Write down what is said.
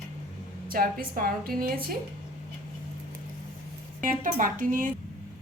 4 piece পাউরুটি নিয়েছি, একটা বাটি নিয়ে।